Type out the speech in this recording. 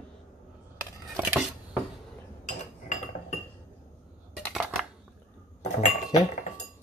Okay.